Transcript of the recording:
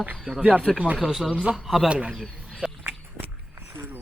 Diğer takım arkadaşlarımıza haber vereceğiz.